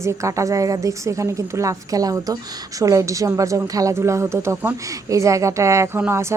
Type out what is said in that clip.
যে কাটা জায়গা দেখছো, এখানে কিন্তু লাফ খেলা হতো 16ই ডিসেম্বর যখন খেলাধুলা হতো তখন। এই জায়গাটা এখনও আছে।